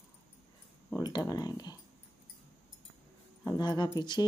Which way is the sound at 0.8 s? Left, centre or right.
Centre.